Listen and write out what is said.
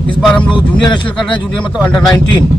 इस बार हम लोग जूनियर नेशनल कर रहे हैं, जूनियर मतलब अंडर 19।